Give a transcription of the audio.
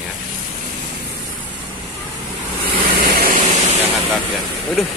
Ya. Sangat ya. Waduh.